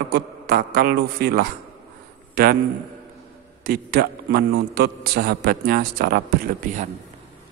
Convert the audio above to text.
Takallufilah, dan tidak menuntut sahabatnya secara berlebihan.